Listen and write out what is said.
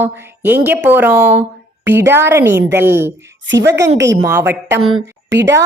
எங்கே போகிறோம்? பிடாரனேந்தல், சிவகங்கை மாவட்டம்.